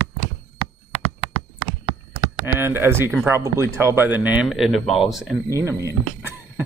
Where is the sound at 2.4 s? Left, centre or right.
Centre.